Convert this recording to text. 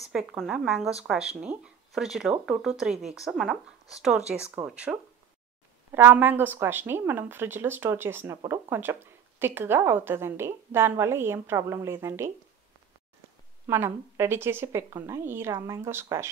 పెట్టుకున్న మ్యాంగో స్క్వాష్ని ఫ్రిడ్జ్లో 2 to 3 weeks మనం స్టోర్ చేసుకోవచ్చు. రా మ్యాంగో స్క్వాష్ని మనం ఫ్రిడ్జ్లో స్టోర్ చేసినప్పుడు కొంచెం థిక్గా అవుతుందండి. దానివల్ల ఏం ప్రాబ్లం లేదండి. మనం రెడీ చేసి పెట్టుకున్న ఈ raw mango squash.